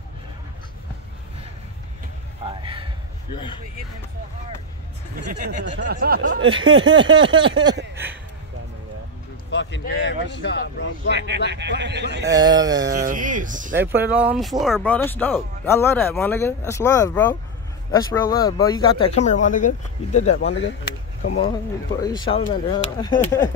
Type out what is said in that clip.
Hi. We hit him so hard. Fucking here every shot, bro. Black, black, black, black. Yeah, man. Jeez. They put it all on the floor, bro. That's dope. I love that, my nigga. That's love, bro. That's real love, bro. You got that. Come here, my nigga. You did that, my nigga. Come on. You salamander, huh?